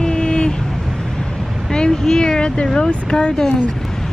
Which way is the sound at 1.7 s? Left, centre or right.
Left.